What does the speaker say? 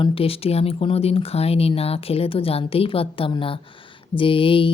Tasty আমি কোনো দিন খাইনি, না খেলে তো জানতেই পারতাম না যে এই।